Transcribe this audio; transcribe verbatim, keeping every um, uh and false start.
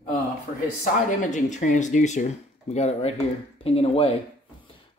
Uh, for his side imaging transducer, we got it right here, pinging away.